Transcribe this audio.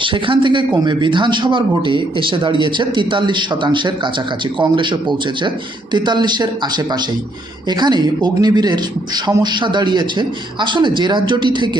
সেখান থেকে কমে বিধানসভার ভোটে এসে দাঁড়িয়েছে 43%-এর কাছাকাছি, কংগ্রেসও পৌঁছেছে 43-এর আশেপাশেই। এখানে অগ্নিবীরের সমস্যা দাঁড়িয়েছে। আসলে যে রাজ্যটি থেকে